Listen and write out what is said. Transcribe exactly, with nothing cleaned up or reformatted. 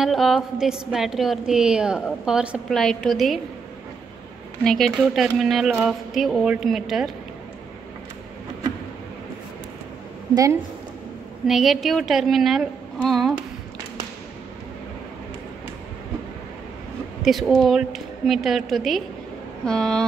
Of this battery or the uh, power supply to the negative terminal of the voltmeter, then negative terminal of this voltmeter to the uh,